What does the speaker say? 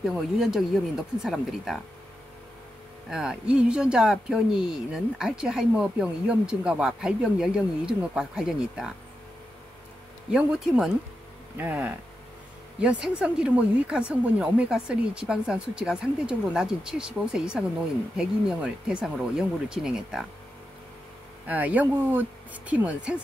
병의 유전적 위험이 높은 사람들이다. 이 유전자 변이는 알츠하이머병 위험 증가와 발병 연령이 이른 것과 관련이 있다. 연구팀은 생선기름의 유익한 성분인 오메가3 지방산 수치가 상대적으로 낮은 75세 이상의 노인 102명을 대상으로 연구를 진행했다. 연구팀은 생선